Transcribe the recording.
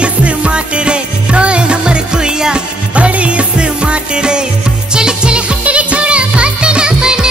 Smart रे तोय हमर गुइया बड़ी स्मार्ट रे। चल चल हट रे छोड़ा बात ना बना।